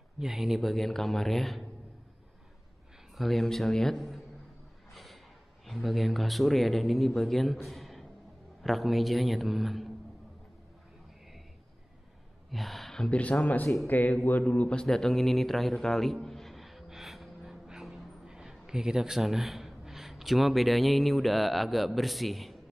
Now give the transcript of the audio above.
Ya, ini bagian kamarnya. Kalian bisa lihat. Ini bagian kasur ya, dan ini bagian rak mejanya, teman-teman. Ya, hampir sama sih kayak gua dulu pas datengin ini terakhir kali. Oke, kita ke sana. Cuma bedanya ini udah agak bersih.